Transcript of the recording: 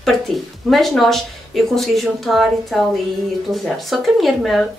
Partiu. Mas eu consegui juntar e tal e utilizar. Só que a minha irmã